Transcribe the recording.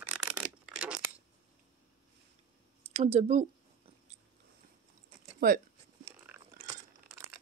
It's a boot. What?